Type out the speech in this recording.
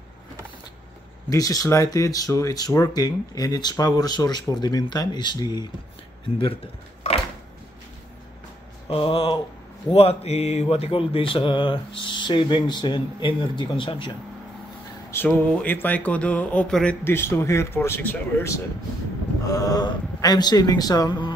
This is lighted, so it's working, and its power source for the meantime is the inverter. What you call this savings in energy consumption. So if I could operate these two here for 6 hours, I'm saving some.